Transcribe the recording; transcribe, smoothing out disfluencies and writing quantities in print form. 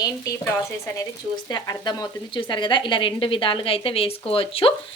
ఏంటి ప్రాసెస్ అనేది చూస్తే అర్థమవుతుంది. చూసారు కదా, ఇలా రెండు విధాలుగా అయితే వేసుకోవచ్చు.